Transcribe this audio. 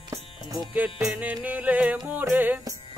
বুকে টেনে নিলে মোরে।